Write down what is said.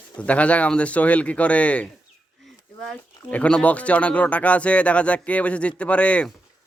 তো দেখা যাক আমাদের সোহেল কি করে। এখনো বক্সে অনেকগুলো টাকা আছে, দেখা যাক কে বেশি জিততে পারে।